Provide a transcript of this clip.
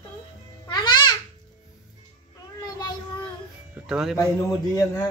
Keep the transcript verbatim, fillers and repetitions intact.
Mama! Ay, may lion. Tawagin mo. Painom mo diyan ha.